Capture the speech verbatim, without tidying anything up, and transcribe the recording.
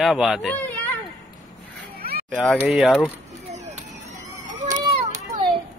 क्या बात है। आ गई यार।